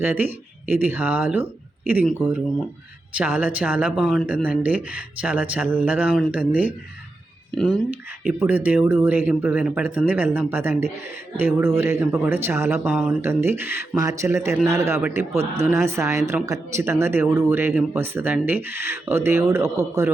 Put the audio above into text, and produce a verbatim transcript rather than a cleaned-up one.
గది, ఇది హాలు, ఇది ఇంకో రూము. చాలా చాలా బాగుంటుందండి, చాలా చల్లగా ఉంటుంది. ఇప్పుడు దేవుడు ఊరేగింపు వినపడుతుంది, వెళ్దాం పదండి. దేవుడు ఊరేగింపు కూడా చాలా బాగుంటుంది. మాచర్ల తిరునాళ్ళు కాబట్టి పొద్దున సాయంత్రం ఖచ్చితంగా దేవుడు ఊరేగింపు వస్తుందండి. దేవుడు ఒక్కొక్క.